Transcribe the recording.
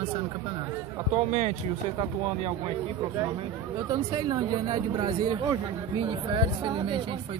Lançando o campeonato. Atualmente, você está atuando em alguma equipe profissionalmente? Eu estou no Ceilândia, né, de Brasília. Vim de férias, felizmente a gente foi